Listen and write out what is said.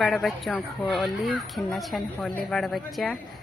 बड़ा बच्चों होली खिन्ना छन होली बड़ा बच्चा।